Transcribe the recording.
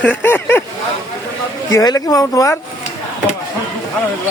কি হইলো কি মামু তোমার?